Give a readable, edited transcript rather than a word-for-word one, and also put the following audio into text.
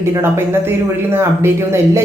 കിട്ടിയിട്ടുണ്ട്. അപ്പോൾ ഇന്നത്തെ ഒരു വീഡിയോയിൽ അപ്ഡേറ്റ് വന്ന എല്ലാ